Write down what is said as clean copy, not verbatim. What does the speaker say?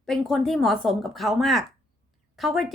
เป็นคนที่เหมาะสมกับเขามาก เขาก็